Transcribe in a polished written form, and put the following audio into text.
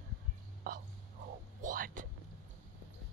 Oh, what?